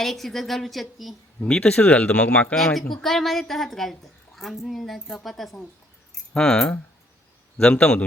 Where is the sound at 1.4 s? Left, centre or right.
Centre.